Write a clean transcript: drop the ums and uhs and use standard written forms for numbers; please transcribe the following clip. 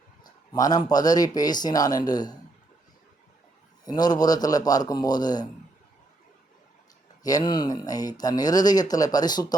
மனம் பதறி பேசினான் என்று இன்னொரு புறத்தில் பார்க்கும்போது, என்னை தன் இருதயத்தில் பரிசுத்தம்.